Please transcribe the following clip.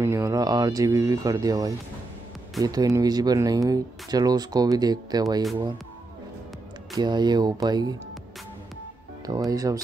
नहीं हो रहा। RGB भी कर दिया भाई, ये तो इनविजिबल नहीं हुई। चलो उसको भी देखते हैं भाई एक बार, क्या ये हो पाएगी। तो भाई सबसे।